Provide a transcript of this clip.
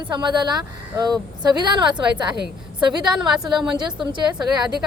समाजाला संविधान वाचवायचं आहे. संविधान वाचलं म्हणजेच तुमचे सगळे अधिकार.